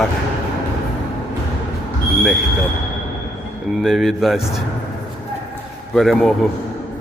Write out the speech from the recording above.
Ніхто не віддасть перемогу.